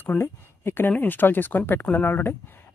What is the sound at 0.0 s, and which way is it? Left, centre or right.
Speech, left.